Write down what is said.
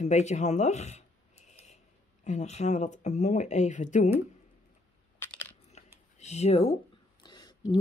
Een beetje handig. En dan gaan we dat mooi even doen. Zo.